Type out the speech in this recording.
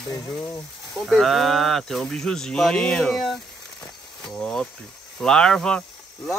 Beiju. Com beiju. Ah, tem um bijuzinho. Farinha. Top. Larva.